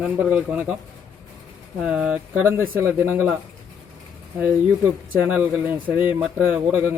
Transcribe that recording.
நண்பர்களுக்கு வணக்கம். கடந்த சில தினங்களாக யூடியூப் சேனல்கள்லையும் சரி, மற்ற ஊடகங்கள்.